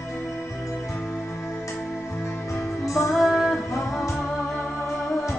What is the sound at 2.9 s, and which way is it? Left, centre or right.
Music, left.